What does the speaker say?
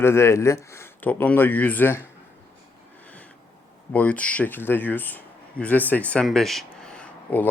De 50. Toplamda 100'e boyutu şu şekilde 100, 100'e 85.